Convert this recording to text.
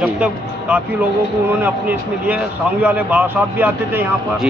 जब तक काफ़ी लोगों को उन्होंने अपने इसमें लिए। सावंगी वाले बाबा साहब भी आते थे यहाँ पर।